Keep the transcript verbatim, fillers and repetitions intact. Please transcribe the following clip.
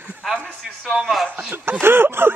I miss you so much.